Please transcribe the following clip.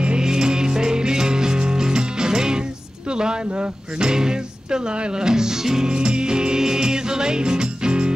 Hey, baby, her name is Delilah. Her name is Delilah. She's a lady.